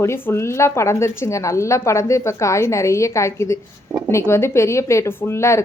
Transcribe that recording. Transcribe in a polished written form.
கொடி ஃபுல்லாக படர்ந்துருச்சுங்க. நல்லா படர்ந்து இப்போ காய் நிறைய காய்க்குது. இன்றைக்கி வந்து பெரிய பிளேட்டு ஃபுல்லாக.